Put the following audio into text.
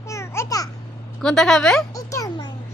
কোনটা খাবে?